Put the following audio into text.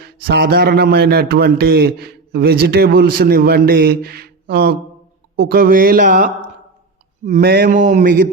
సాధారణమైనటువంటి వెజిటేబుల్స్ని ఇవ్వండి. ఒకవేళ మేము మిగతా.